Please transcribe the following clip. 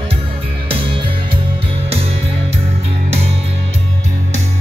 (no speech)